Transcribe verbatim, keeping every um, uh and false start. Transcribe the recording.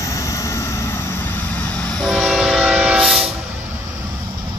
(no speech)